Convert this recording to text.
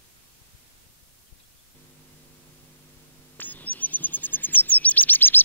(no speech)